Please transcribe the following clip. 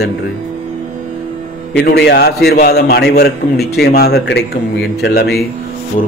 என்று என்னுடைய ஆசீர்வாதம் அனைவருக்கும் நிச்சயமாக கிடைக்கும் என் செல்லமே. ஒரு